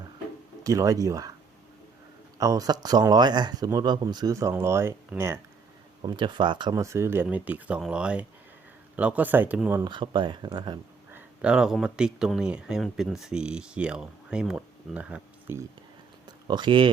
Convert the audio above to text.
กี่ร้อยดีวะ เอาสัก200อ่ะ สมมุติว่าผมซื้อ200เนี่ย ผมจะฝากเขามาซื้อเหรียญ Matic 200เราก็ใส่จำนวนเข้าไปนะครับ แล้วเราก็มาติ๊กตรงนี้ให้มันเป็นสีเขียวให้หมดนะครับ สี โอเค